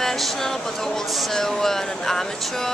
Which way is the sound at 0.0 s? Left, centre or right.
Centre.